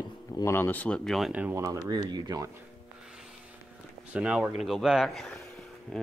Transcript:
one on the slip joint, and one on the rear U-joint. So now we're going to go back.